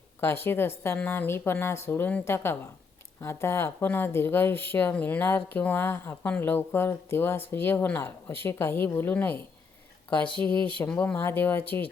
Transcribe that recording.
काशीत असताना मीपणा सोडून टाकावा. आता आपणच दीर्घायुष्य मिळणार किंवा आपण लवकर देवास प्रिय होणार असे काही बोलू नये. काशी ही शंभू महादेवाची.